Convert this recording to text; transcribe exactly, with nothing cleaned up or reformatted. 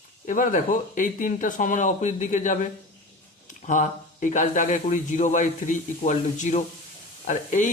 এবার দেখো এই তিনটা সমান অপোজিট দিকে যাবে হ্যাঁ এই কাজটা আগে করি zero by three equal to zero আর এই।